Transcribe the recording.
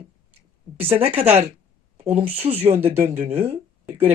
bize ne kadar olumsuz yönde döndüğünü.